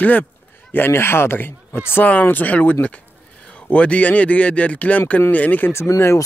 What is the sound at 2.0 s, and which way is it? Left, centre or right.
Speech, left.